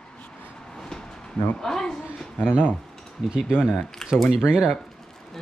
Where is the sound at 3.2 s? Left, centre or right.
Centre.